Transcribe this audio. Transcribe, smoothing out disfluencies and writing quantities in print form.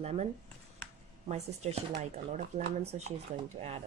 Lemon. My sister, she like a lot of lemon, so she's going to add.